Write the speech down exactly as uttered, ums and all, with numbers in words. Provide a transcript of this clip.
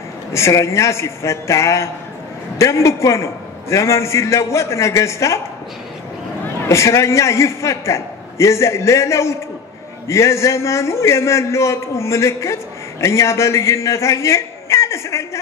እስረኛ ሲፈታ ደንብ እኮ ነው። ዘመን ሲለወጥ ነገስታት እስረኛ ይፈታል። ለለውጡ የዘመኑ የመለወጡ ምልክት እኛ በልጅነታችን ይህን ያህል እስረኛ።